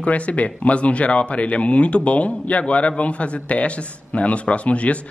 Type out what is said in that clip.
USB. Mas no geral o aparelho é muito bom e agora vamos fazer testes, né, nos próximos dias.